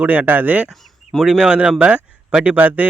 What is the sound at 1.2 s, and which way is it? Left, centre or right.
Speech, centre.